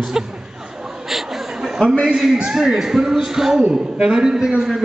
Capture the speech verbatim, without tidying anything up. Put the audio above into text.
Amazing experience, but it was cold, and I didn't think I was gonna.